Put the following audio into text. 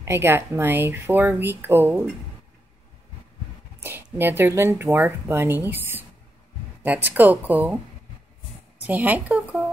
I got my 4-week-old Netherland dwarf bunnies. That's Coco. Say hi, Coco.